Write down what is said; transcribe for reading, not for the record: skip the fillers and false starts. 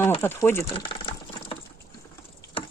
Вот отходит.